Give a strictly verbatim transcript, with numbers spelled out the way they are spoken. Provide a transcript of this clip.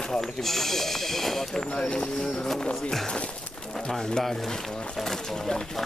Dai, dai.